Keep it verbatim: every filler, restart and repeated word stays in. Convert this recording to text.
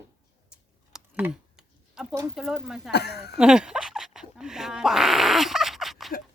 เอาผงชูรสมาใส่เลย น้ำตาล ป้า